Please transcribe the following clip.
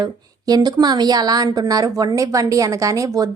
ఎందుకు మామయ్య అలా అంటున్నారు, వండివ్వండి అనగానే వద్దు.